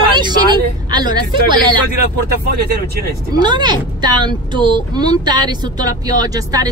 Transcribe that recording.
Esce. Allora, sai qual è la... Soldi dal portafoglio te non ci resti. Non è tanto montare sotto la pioggia, stare